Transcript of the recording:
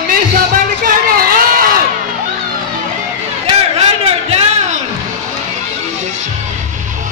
Misa by Ricardo. Oh! Their runner down.